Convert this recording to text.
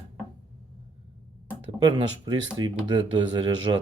Тепер наш пристрій буде дозаряджати.